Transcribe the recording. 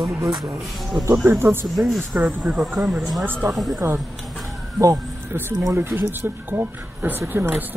$2. Eu tô tentando ser bem discreto aqui com a câmera, mas tá complicado. Bom, esse molho aqui a gente sempre compra. Esse aqui não, esse.